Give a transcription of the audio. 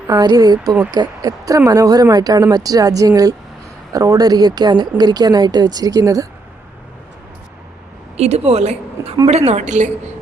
ആര്യവേപ്പുമൊക്കെ എത്ര മനോഹരമായിട്ടാണ് മറ്റു രാജ്യങ്ങളിൽ റോഡരികൊക്കെ അലങ്കരിക്കാനായിട്ട് വെച്ചിരിക്കുന്നത്. ഇതുപോലെ നമ്മുടെ നാട്ടിലെ.